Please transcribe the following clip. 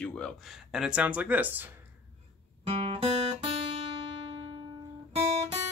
You will. And it sounds like this.